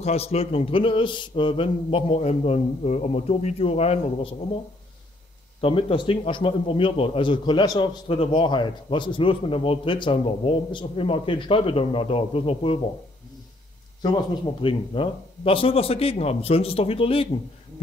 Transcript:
Holocaust-Leugnung drin ist, wenn, machen wir eben dann Amateurvideo rein oder was auch immer, damit das Ding erstmal informiert wird. Also Kolessows dritte Wahrheit. Was ist los mit dem World Trade Center? Warum ist auf einmal kein Stahlbeton mehr da, bloß noch Pulver? Sowas muss man bringen. Ne? Was soll was dagegen haben? Sollen sie es doch widerlegen.